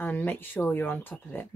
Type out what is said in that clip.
and make sure you're on top of it.